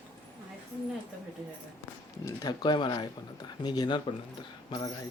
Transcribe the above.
IPhone नाही आता भेटू शकत. थकवाय मला आयफोन आता. मी घेणार पण नंतर मला.